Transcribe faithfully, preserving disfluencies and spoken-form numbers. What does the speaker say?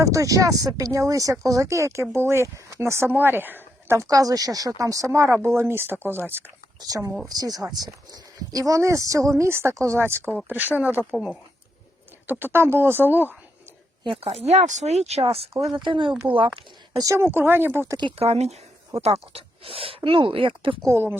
В той час піднялися козаки, які були на Самарі. Там вказує, що там Самара була місто козацьке в цьому, в цій згадці. І вони з цього міста козацького прийшли на допомогу. Тобто там була залога, яка я в свій час, коли дитиною була, на цьому кургані був такий камінь, отак от, ну, як півколом.